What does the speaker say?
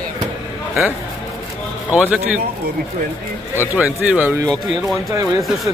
Eh? How much you clean? Will be 20. Well, 20, well, we go clean it one time. We just